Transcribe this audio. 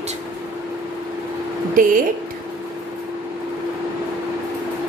Date.